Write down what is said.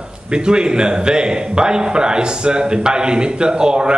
between the buy price, the buy limit, or